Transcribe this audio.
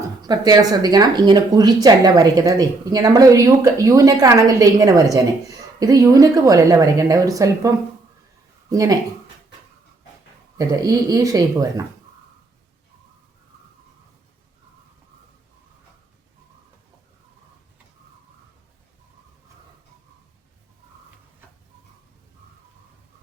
പ്രത്യേകം ശ്രദ്ധിക്കണം, ഇങ്ങനെ കുഴിച്ചല്ല വരയ്ക്കുന്നത്. അതെ, ഇങ്ങനെ നമ്മൾ ഒരു യൂനെക്കാണെങ്കിൽ ഇങ്ങനെ വരച്ചേനെ. ഇത് യൂനെക്ക് പോലെയല്ല വരയ്ക്കേണ്ടത്, ഒരു സ്വല്പം ഇങ്ങനെ ഈ ഷേപ്പ് വരണം.